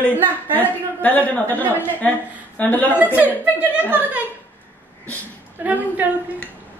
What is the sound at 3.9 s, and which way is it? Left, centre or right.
Speech, right.